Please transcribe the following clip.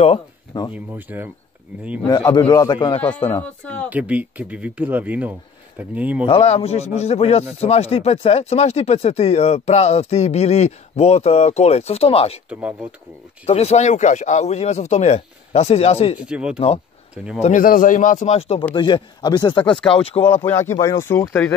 Jo? No. Není možné, není možné. Ne, aby byla takhle nachlastaná. Keby vypila víno, tak není možné. Hele, a můžeš se podívat, co máš v té pece? Co máš v té pece v té bílý od koly? Co v tom máš? To mám vodku, určitě. To mě schválně ukáž a uvidíme, co v tom je. Já si, určitě vodku. No. To mě teda zajímá, co máš v tom, protože aby ses takhle skáučkovala po nějakým vajnosu, který